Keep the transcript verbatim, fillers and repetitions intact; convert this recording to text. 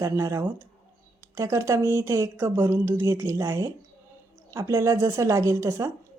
करणार आहोत. त्याकरता मी इथे एक कप भरून दूध घेतलेलं आहे. आपल्याला जसं लागेल तसं.